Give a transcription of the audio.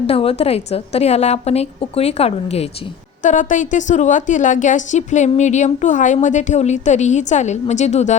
ढवळत राहायचं. तर ह्याला आपण एक उकळी काढून घ्यायची. तर आता इथे सुरुवातीला गॅसची flame medium to हायमध्ये ठेवली तरीही चालेल, म्हणजे दुधाला.